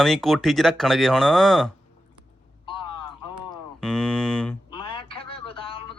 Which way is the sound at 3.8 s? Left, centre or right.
Centre.